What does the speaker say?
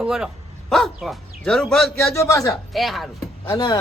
બોલો. હા, જરૂર પડે તો કહેજો પાછા. એ સારું. અને.